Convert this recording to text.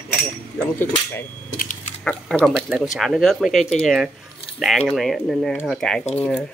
Đóng trước mặt lại. Con bịch lại con sợ nó rớt mấy cái đạn trong này nên thôi kệ con.